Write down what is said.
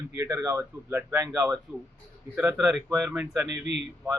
Theatre కావచ్చు, blood bank కావచ్చు, ఇతరత్ర రిక్వైర్మెంట్స్ అనేవి వారు.